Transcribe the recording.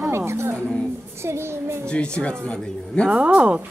11月までにはね。 Oh.